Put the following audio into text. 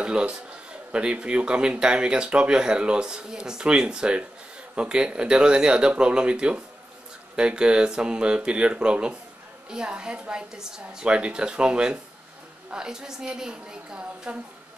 Loss. But if you come in time, we can stop your hair loss through inside. Okay. And there was any other problem with you? Like some period problem? Yeah, I had white discharge. White discharge. From when? It was nearly like from